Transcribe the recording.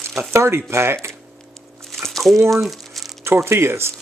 A 30 pack of corn tortillas.